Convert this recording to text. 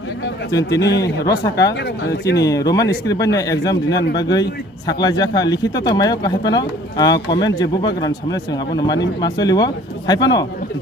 Chwng tini rosaka chini Roman script bai no exam rinani bagwi saklaijakha, likhito to mayo haiphano comment je bubagrani samani chwng abono mani ma cholio haiphano.